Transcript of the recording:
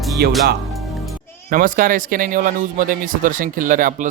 येवला. नमस्कार, SK9 Yeola न्यूजमध्ये मी सुदर्शन खिल्लारे आपलं.